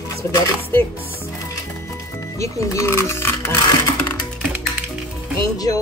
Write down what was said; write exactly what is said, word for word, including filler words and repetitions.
Spaghetti sticks. You can use um, angel.